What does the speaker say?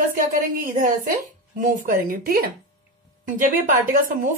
क्या करेंगे, इधर से मूव करेंगे, ठीक है। जब ये पार्टिकल्स मूव